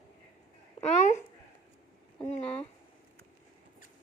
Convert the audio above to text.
เอ้า แป๊บนึงนะ